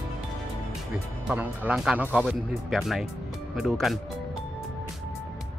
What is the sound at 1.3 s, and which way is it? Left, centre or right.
Speech, centre.